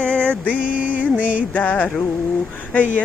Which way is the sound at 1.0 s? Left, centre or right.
Right.